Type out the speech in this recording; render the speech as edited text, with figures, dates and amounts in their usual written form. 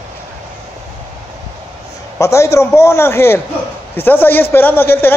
Patada y trompón, Ángel. Si estás ahí esperando a que él te gane.